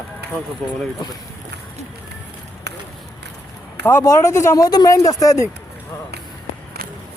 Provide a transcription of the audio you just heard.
সংসদ ভবনের ভিতরে। হ্যাঁ, বড়টা তো যাবো, তো মেইন রাস্তা এদিক।